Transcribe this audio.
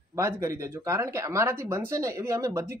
બાદ કરી દેજો, કારણ કે અમારાથી બનશે ને એવી અમે બધી.